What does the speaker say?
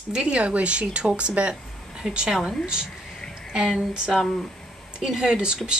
Video where she talks about her challenge, and in her description.